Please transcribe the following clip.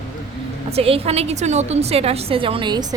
আচ্ছা, এইখানে কিছু নতুন সেট আসছে, যেমন এই।